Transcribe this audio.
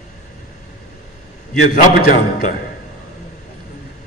ये रब जानता है।